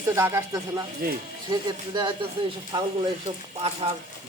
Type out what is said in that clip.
ডাক আসতেছে না। জি। সেক্ষেত্রে দেখা যাচ্ছে এইসব ছাগলগুলো, এইসব পাঠার।